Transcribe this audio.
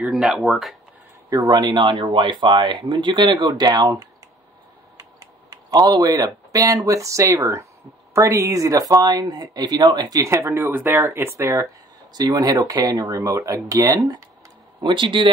Your network you're running on, your Wi-Fi. And you're gonna go down all the way to Bandwidth Saver. Pretty easy to find. If you never knew it was there, it's there. So you want to hit OK on your remote again. Once you do that,